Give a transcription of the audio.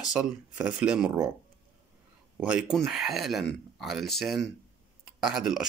بيحصل في أفلام الرعب، وهيكون حالا على لسان أحد.